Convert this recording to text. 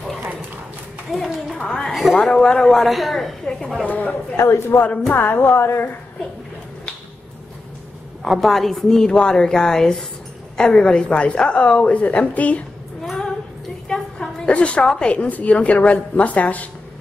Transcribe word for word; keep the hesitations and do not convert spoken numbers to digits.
I didn't mean hot. Water, water, water. Ellie's water, my water. Our bodies need water, guys. Everybody's bodies. Uh-oh, is it empty? No, there's stuff coming. There's a straw, Peyton, so you don't get a red mustache.